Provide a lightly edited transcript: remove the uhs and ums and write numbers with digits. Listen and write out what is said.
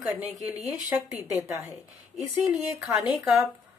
करने के लिए शक्ति देता है। इसीलिए खाने का